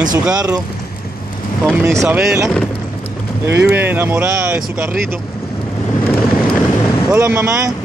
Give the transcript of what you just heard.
En su carro, con mi Isabela, que vive enamorada de su carrito. Hola, mamá.